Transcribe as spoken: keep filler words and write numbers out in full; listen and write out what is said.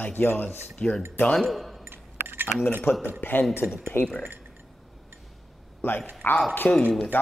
Like, yo, it's, you're done. I'm gonna put the pen to the paper. Like, I'll kill you without.